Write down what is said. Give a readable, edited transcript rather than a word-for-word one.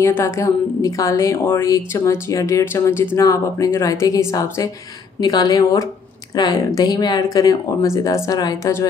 ताकि हम निकालें और 1 चम्मच या 1.5 चम्मच जितना आप अपने रायते के हिसाब से निकालें और दही में ऐड करें और मज़ेदार सा रायता जो है।